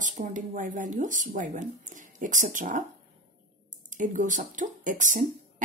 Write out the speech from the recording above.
Corresponding y values y1, etc. It goes up to xn.